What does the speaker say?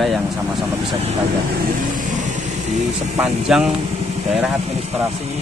Yang sama-sama bisa kita lihat ini di sepanjang daerah administrasi